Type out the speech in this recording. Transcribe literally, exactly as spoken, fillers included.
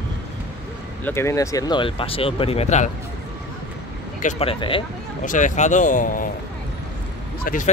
Lo que viene siendo el paseo perimetral. ¿Qué os parece, eh? Os he dejado satisfecho.